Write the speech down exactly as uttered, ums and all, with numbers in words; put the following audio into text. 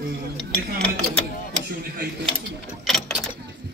Necháme to, to nechají to.